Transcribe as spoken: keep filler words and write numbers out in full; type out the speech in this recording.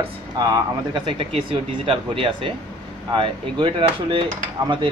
আমাদের কাছে একটা কেসিও ডিজিটাল ঘড়ি আছে। আর এই ঘড়িটার আসলে আমাদের।